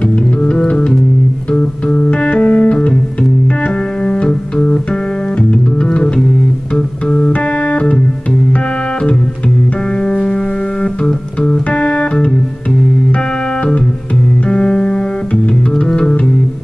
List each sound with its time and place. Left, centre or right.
0.0 s music: left
1.5 s music: left
10.0 s music: centre
14.5 s music: centre
16.0 s music: centre